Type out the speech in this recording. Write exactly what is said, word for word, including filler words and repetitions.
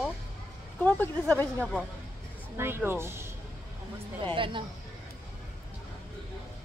Pukul berapa kita sampai Singapura? Sepuluh. Almost ten. Ten lah.